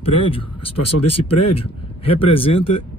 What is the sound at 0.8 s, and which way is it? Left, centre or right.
Speech, left.